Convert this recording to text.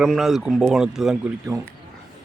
அது கும்பகோணத்தை தான் குறிக்கும்.